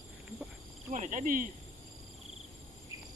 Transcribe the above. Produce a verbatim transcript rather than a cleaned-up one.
Tu mana jadi?